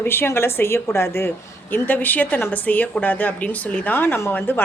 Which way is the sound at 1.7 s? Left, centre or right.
Left.